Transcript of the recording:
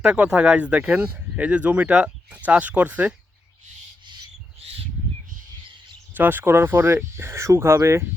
একটা কথা গাইজ দেখেন, এই যে জমিটা চাষ করছে, চাষ করার পরে শুকাবে।